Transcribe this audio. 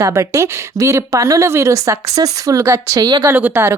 కాబట్టి వీరి పనులు వీరు సక్సెస్ఫుల్గా చేయగలుగుతారు.